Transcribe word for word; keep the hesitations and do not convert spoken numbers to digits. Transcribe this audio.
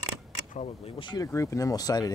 Probably. We'll shoot a group and then we'll sight it.